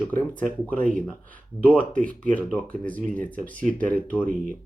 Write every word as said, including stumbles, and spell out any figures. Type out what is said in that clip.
Крим — це Україна. До тих пір, доки не звільняться всі території.